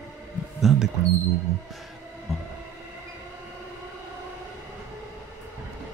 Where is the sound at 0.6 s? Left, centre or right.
Centre.